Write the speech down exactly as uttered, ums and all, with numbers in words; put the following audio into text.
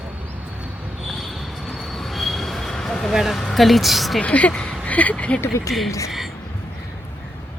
Okay, ಬೇಡ, ಗಲೀಜ್ state to be clean.